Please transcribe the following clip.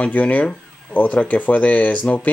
Jr., otra que fue de Snoopy.